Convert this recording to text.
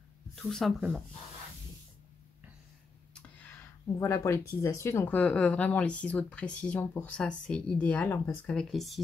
Tout simplement. Donc voilà pour les petites astuces. Donc vraiment les ciseaux de précision pour ça c'est idéal, hein, parce qu'avec les ciseaux